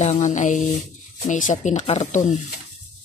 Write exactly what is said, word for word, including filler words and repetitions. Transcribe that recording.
Kailangan ay may isa pinakarton.